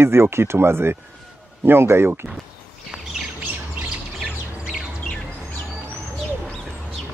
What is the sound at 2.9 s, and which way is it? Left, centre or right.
Bird, centre.